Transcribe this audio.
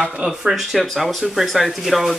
Of French tips. I was super excited to get all of